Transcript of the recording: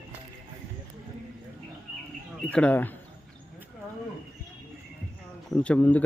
ఇక్కడ కొంచెం ముందుకు.